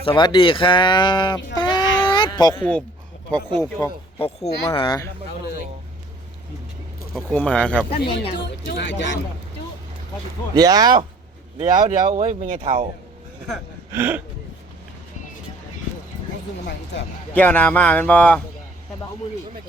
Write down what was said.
สวัสดีครับป๊าดพ่อครูพ่อครูพ่อครูมาหา พ่อครูมาหาครับ เดี๋ยว เดี๋ยวเดี๋ยวโอ้ยเป็นไงเถ่า แก้วนามาเป็นบ่